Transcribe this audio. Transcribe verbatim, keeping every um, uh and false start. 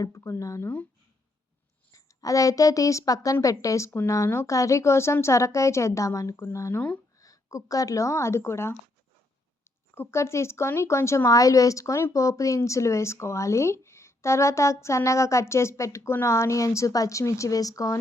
తడుపుకున్నాను. అదైతే తీసి పక్కన పెట్టేసుకున్నాను. కర్రీ కోసం సొరకాయ చేద్దాం అనుకున్నాను కుక్కర్లో. అది కూడా కుక్కర్ తీసుకొని కొంచెం ఆయిల్ వేసుకొని పోపు దినుసులు వేసుకోవాలి. తర్వాత సన్నగా కట్ చేసి పెట్టుకున్న ఆనియన్స్, పచ్చిమిర్చి వేసుకొని.